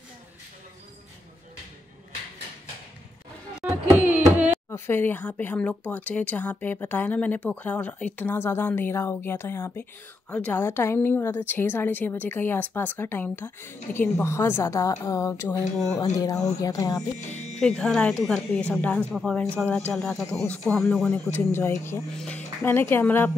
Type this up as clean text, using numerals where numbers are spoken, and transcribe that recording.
और फिर यहाँ पे हम लोग पहुँचे जहाँ पे बताया ना मैंने पोखरा, और इतना ज़्यादा अंधेरा हो गया था यहाँ पे, और ज़्यादा टाइम नहीं हो रहा था, 6 साढ़े 6 बजे का ही आसपास का टाइम था, लेकिन बहुत ज़्यादा जो है वो अंधेरा हो गया था यहाँ पे। फिर घर आए तो घर पे ये सब डांस परफॉर्मेंस वगैरह चल रहा था, तो उसको हम लोगों ने कुछ एंजॉय किया। मैंने कैमरा।